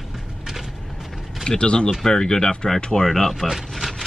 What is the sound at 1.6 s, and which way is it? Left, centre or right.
Speech, left.